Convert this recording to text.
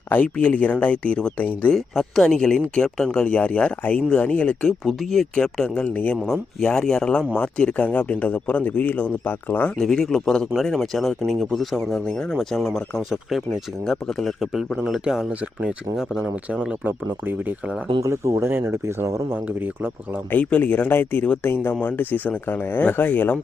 IPL 2025 10 அணிகளின் கேப்டன்கள் யார் யார், 5 அணிகளுக்கு புதிய கேப்டன்கள் நியமனம் யார் யாரெல்லாம் மாற்றிருக்காங்க அப்படின்றத பூரா அந்த வீடியோவில் வந்து பார்க்கலாம். இந்த வீடியோக்குள்ள போகிறதுக்கு முன்னாடி நம்ம சேனலுக்கு நீங்கள் புதுசாக வந்திருந்தீங்கன்னா நம்ம சேனலை மறக்காம சப்ஸ்கிரைப் பண்ணி வச்சுக்கோங்க. பக்கத்தில் இருக்க பெல் பட்டன் அழுத்தி ஆல்னு செட் பண்ணி வச்சுக்கோங்க. அப்போ தான் நம்ம சேனலில் அப்லோட் பண்ணக்கூடிய வீடியோக்களெல்லாம் உங்களுக்கு உடனே நோட்டிஃபிகேஷன் வரும். வாங்க வீடியோக்குள்ளே போகலாம். ஐபிஎல் 2025ஆம் ஆண்டு சீசனுக்கான மெகா ஏலம்.